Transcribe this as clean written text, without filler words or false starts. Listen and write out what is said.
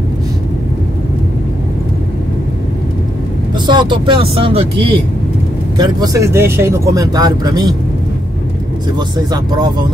Pessoal, tô pensando aqui, quero que vocês deixem aí no comentário pra mim se vocês aprovam.